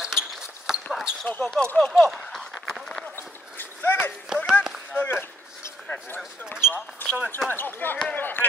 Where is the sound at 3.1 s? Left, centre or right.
Left.